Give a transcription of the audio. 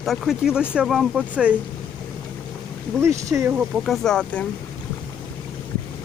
Так хотілося вам по цей ближче його показати.